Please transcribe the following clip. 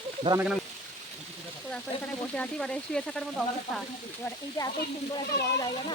তো দেখো এখানে বসে আছি, মানে শুয়ে থাকার মতো অবস্থা। এবার এই যে এত সুন্দর একটা বড় জায়গা না।